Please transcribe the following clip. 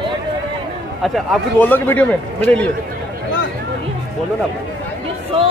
अच्छा, आप कुछ बोल दो कि वीडियो में मेरे लिए बोलो ना।